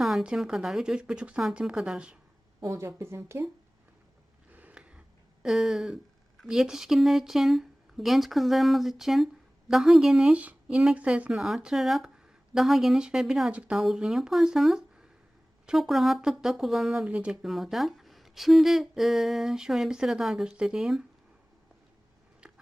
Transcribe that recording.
Santim kadar, 3-3,5 santim kadar olacak bizimki. Yetişkinler için, genç kızlarımız için daha geniş, ilmek sayısını artırarak daha geniş ve birazcık daha uzun yaparsanız çok rahatlıkla kullanılabilecek bir model. Şimdi şöyle bir sıra daha göstereyim.